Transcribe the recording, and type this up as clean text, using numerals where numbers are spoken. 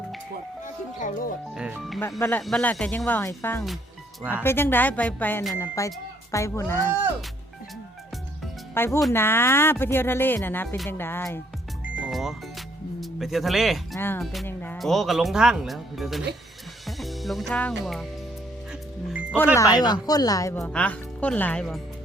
กินข้าวโลด เออ บัดละก็ยังเว้าให้ฟัง ว่า เป็นจังไดไปอันนั้นน่ะไปพู้นนะ ไปพู้นนะ ไปเที่ยวทะเลน่ะนะเป็นจังได อ๋อ ไปเที่ยวทะเล เป็นจังได โอ้ก็หลงทางแล้วไปเที่ยวทะเล หลงทางบ่ บ่เคยไป คนหลายบ่ เนอะ คนหลายบ่ ฮะ คนหลายบ่